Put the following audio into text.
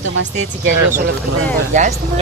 Προετοιμαστεί έτσι κι αλλιώς όλο αυτό το χρονικό διάστημα.